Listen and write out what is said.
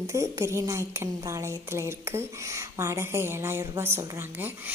வந்து பெரியநாயக்கன்பாளையத்தில் இருக்குது. வாடகை 7000 ரூபாய் சொல்கிறாங்க.